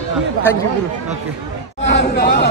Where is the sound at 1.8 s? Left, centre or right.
Left.